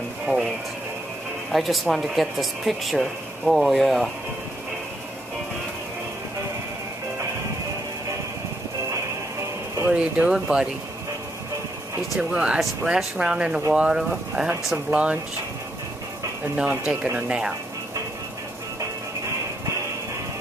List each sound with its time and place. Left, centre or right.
1.5 s speech: centre
8.9 s music: right
9.8 s speech: centre
10.3 s speech: centre
12.2 s speech: centre
16.5 s speech: centre